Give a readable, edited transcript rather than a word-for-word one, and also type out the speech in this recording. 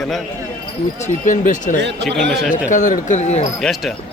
ಇವು cheap and best. Cheap and best ಎಷ್ಟು? ಬೇಕಾದ್ರೆ ಹಿಡ್ಕರಿ. ಎಷ್ಟು?